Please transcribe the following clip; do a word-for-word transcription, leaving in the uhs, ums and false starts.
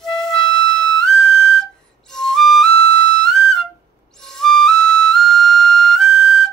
(no speech)